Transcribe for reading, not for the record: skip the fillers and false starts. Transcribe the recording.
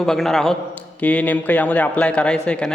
बघणार आहोत की नेमकं यामध्ये अप्लाय करायचं आहे का नाही.